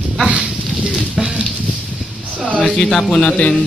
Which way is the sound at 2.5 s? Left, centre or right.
Left.